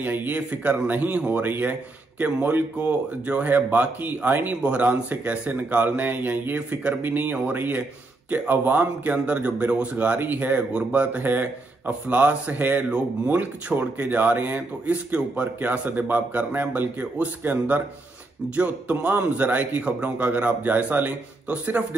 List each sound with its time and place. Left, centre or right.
0.0 s speech: right